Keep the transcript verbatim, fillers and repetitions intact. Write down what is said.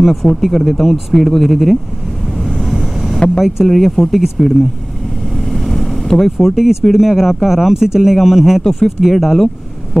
मैं फोर्टी कर देता हूँ स्पीड को धीरे धीरे। अब बाइक चल रही है फोर्टी की स्पीड में। तो भाई फोर्टी की स्पीड में अगर आपका आराम से चलने का मन है तो फिफ्थ गियर डालो।